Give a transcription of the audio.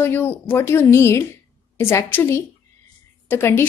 So what you need is actually the condition.